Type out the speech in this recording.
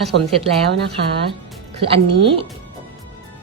ผสมเสร็จแล้วนะคะ คืออันนี้